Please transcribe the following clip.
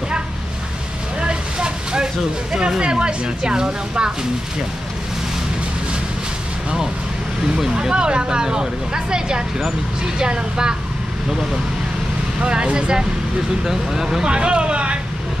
做这个物件真忝。然后因为物件简单的，我跟你讲。较细只，四只200。老板。好来，谢谢。这笋汤，花椒汤。